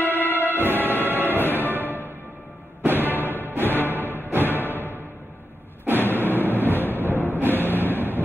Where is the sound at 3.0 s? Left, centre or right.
Left.